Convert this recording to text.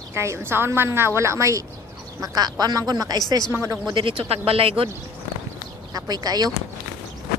Kay unsaon man nga wala may maka kuan man gud, maka-stress man gud og mo diretso tagbalay gud. Kapoy kayo.